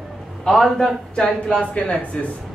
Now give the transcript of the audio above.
All the child class can access.